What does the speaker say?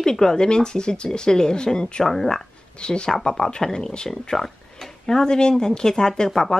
Grow 这边其实指的是连身装啦，就是小宝宝穿的连身装。然后这边你可以它这个宝宝。